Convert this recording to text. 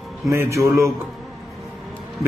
में जो लोग।